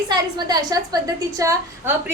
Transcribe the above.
साडीजमध्ये अशाच पद्धतीच्या.